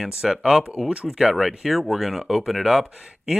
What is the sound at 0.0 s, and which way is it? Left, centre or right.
Speech, centre.